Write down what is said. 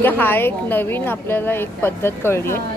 हा एक नवीन आपल्याला एक पद्धत कळली आहे.